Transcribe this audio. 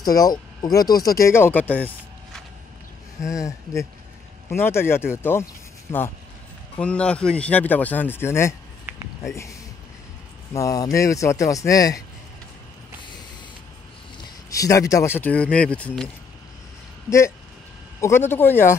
小倉トースト系が多かったです。で、この辺りはというと、まあ、こんな風にひなびた場所なんですけどね。はい。まあ、名物はあってますね。ひなびた場所という名物に。で、他のところには、